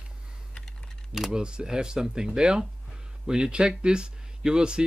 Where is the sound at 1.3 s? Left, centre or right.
Centre.